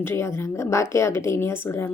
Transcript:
Entry ஆகுறாங்க. பாக்கியா கிட்ட இனியா சொல்கிறாங்க.